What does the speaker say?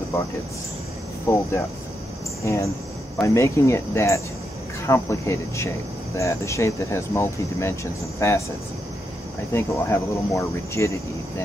The bucket's full depth. And by making it that complicated shape, that the shape that has multi-dimensions and facets, I think it will have a little more rigidity.